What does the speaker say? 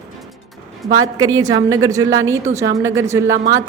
વાત કરીએ જામનગર જિલ્લાની, તો જામનગર જિલ્લામાં